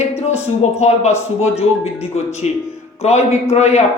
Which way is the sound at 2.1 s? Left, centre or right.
Left.